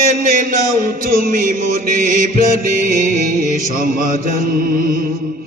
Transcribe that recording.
মেনে নাও তুমি মনে প্রাণে সমাধান।